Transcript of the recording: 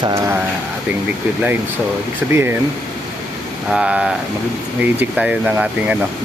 Sa ating liquid line. So ibig sabihin, mag-inject tayo ng ating ano.